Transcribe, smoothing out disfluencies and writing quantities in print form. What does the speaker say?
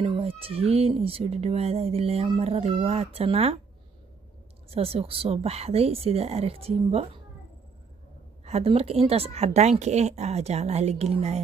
Waa tihiin iyo soo dhadhawaada idin leeyahay. Maradii waa tanaa, saasay kusoo baxday sidaa aragtiinba. Hadda marka intaas cadaanka ah aa jaalaha la gelinaya.